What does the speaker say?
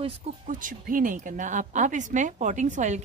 इसको कुछ भी नहीं करना। आप इसमें पॉटिंग सॉइल।